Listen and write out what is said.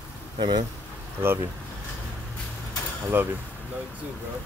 Hey, man. I love you. I love you. I love you too, bro.